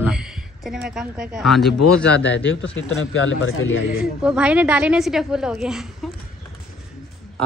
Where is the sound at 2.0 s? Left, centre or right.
Left.